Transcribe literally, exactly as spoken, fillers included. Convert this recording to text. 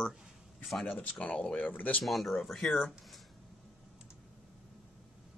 You find out that it's gone all the way over to this monitor over here.